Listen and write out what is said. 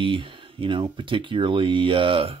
You know, particularly